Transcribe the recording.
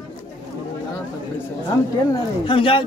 हम हम।